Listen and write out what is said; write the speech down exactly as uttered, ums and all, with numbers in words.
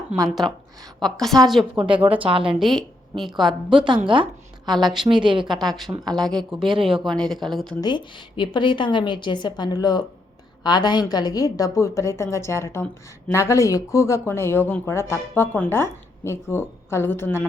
మంత్రం ఒక్కసారి చెప్పుకుంటే కూడా చాలండి, మీకు అద్భుతంగా ఆ లక్ష్మీదేవి కటాక్షం అలాగే కుబేర యోగం అనేది కలుగుతుంది. విపరీతంగా మీరు చేసే పనిలో ఆదాయం కలిగి డబ్బు విపరీతంగా చేరటం, నగలు ఎక్కువగా కొనే యోగం కూడా తప్పకుండా మీకు కలుగుతుందన్నమాట.